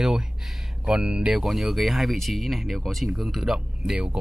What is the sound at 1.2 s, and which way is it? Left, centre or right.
Speech, centre.